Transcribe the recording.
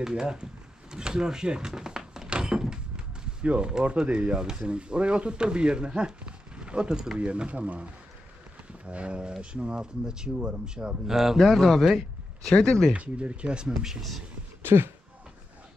Ya. Üst taraf şey. Yok orada değil abi senin. Orayı oturttur bir yerine. Heh. Oturttur bir yerine tamam. Şunun altında çivi varmış abi. He, Nerede abi? Şeyde mi? Çivileri kesmemişiz. Tüh.